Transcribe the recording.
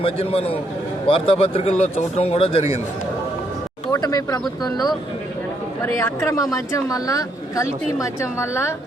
మధ్యన మనం వార్తాపత్రికల్లో చూడటం కూడా జరిగింది. కూటమి ప్రభుత్వంలో మరి అక్రమ మద్యం వల్ల, కల్తీ మద్యం వల్ల